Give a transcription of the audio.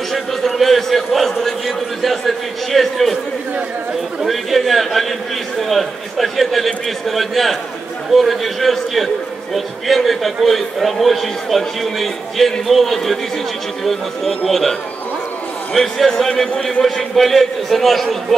Души поздравляю всех вас, дорогие друзья, с этой честью проведения эстафеты Олимпийского дня в городе Ижевске. Вот в первый такой рабочий спортивный день нового 2014 года. Мы все с вами будем очень болеть за нашу сборную.